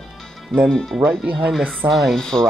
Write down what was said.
And then right behind the sign for